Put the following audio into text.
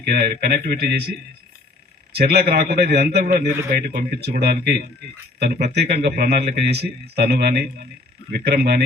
Connectivity చేసి చెర్లకు రాకుండా ఇది అంతా కూడా నీళ్లు బయటకు పంపించుకోవడానికి తను ప్రత్యేకంగా ప్రణాళిక చేసి తను కానీ విక్రమ్ కానీ.